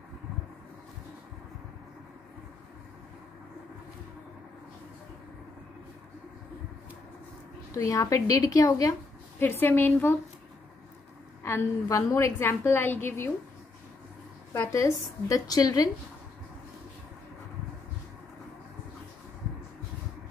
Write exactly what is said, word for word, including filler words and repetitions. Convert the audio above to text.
तो यहाँ पे did क्या हो गया, फिर से main verb. And one more example I will give you, that is the children.